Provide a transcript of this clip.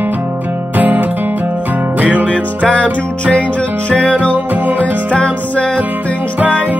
Well, it's time to change the channel. It's time to set things right.